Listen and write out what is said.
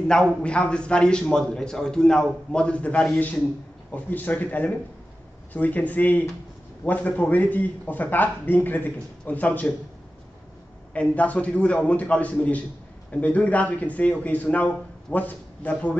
Now we have this variation model, right? So our tool now models the variation of each circuit element. So we can say, what's the probability of a path being critical on some chip? And that's what we do with our Monte Carlo simulation. And by doing that, we can say, okay, so now what's the probability